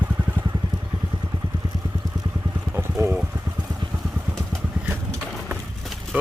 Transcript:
โอ้โห